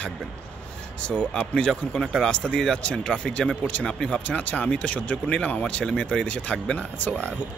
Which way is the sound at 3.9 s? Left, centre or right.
Centre.